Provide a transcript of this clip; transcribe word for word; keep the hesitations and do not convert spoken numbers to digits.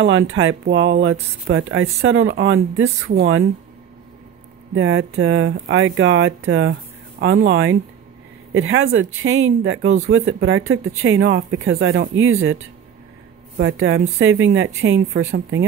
Nylon type wallets, but I settled on this one that uh, I got uh, online. It has a chain that goes with it, but I took the chain off because I don't use it. But I'm saving that chain for something